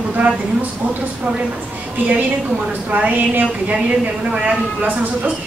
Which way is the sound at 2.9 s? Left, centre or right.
Right.